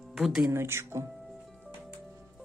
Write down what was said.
Будиночку.